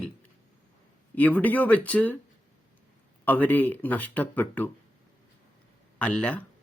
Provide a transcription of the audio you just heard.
എവിടെയോ വെച്ച് അവരെ നഷ്ടപ്പെട്ടു. അല്ല.